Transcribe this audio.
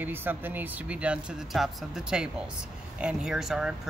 Maybe something needs to be done to the tops of the tables. And here's our improvement.